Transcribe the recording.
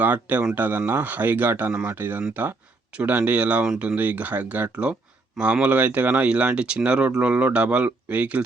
ఘాటే ఉంటుందన్న, హై ఘాట్ అన్నమాట ఇదంతా. చూడండి ఎలా ఉంటుంది ఈ ఘాట్లో. మామూలుగా అయితే కనుక ఇలాంటి చిన్న రోడ్లలో డబల్ వెహికల్స్.